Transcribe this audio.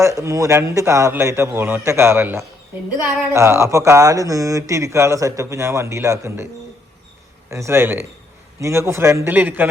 രണ്ട് കാറിലായിട്ടാ പോകണം, ഒറ്റ കാറല്ല. എന്ത് കാറാണ്? അപ്പൊ കാല് നീട്ടിയിരിക്കാനുള്ള സെറ്റപ്പ് ഞാൻ വണ്ടിയിലാക്കുന്നുണ്ട്, മനസ്സിലായില്ലേ? നിങ്ങൾക്ക് ഫ്രണ്ടിൽ ഇരിക്കണ.